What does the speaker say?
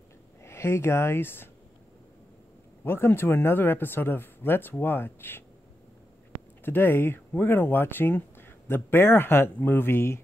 Hey guys, welcome to another episode of Let's Watch. Today, we're gonna watching the Bear Hunt movie.